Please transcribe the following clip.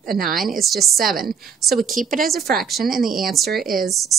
a 9 is just 7. So we keep it as a fraction, and the answer is